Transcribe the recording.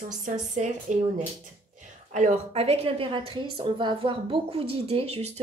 Sincères et honnêtes. Alors, avec l'impératrice, on va avoir beaucoup d'idées justement.